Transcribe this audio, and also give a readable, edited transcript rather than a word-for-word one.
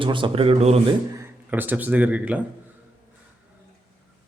కూడా సపరేట్గా డోర్ ఉంది ఇక్కడ స్టెప్స్ దగ్గరికి ఇట్లా.